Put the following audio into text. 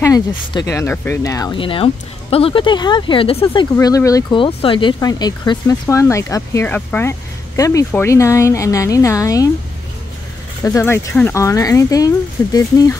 Kind of just stuck it in their food now, you know? But look what they have here. This is like really, really cool. So I did find a Christmas one like up here up front. It's gonna be $49.99. Does it like turn on or anything? The Disney.